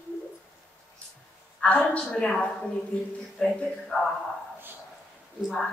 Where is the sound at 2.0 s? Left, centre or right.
Centre.